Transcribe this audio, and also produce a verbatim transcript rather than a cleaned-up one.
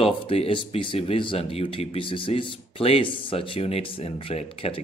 Of the S P C Bs and U T P C Cs place such units in red category.